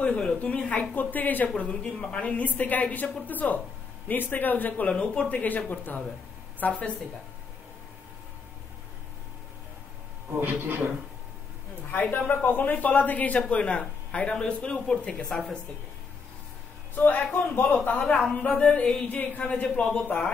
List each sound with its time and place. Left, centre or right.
0.0 s speech: centre
0.7 s a man's voice: left
10.4 s a man's voice: right
11.9 s a man's voice: left; by 15.2 s centre
15.2 s a sound: centre
16.9 s a man's voice: left
18.5 s a sound: centre
19.0 s speech: left
19.7 s a sound: centre